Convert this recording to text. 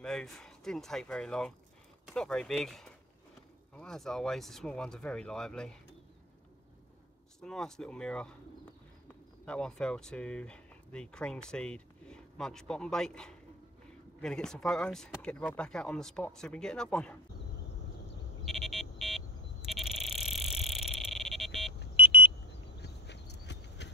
Move, didn't take very long. It's not very big. And as always, the small ones are very lively. Just a nice little mirror. That one fell to the cream seed munch bottom bait. We're going to get some photos, get the rod back out on the spot so we can get another one.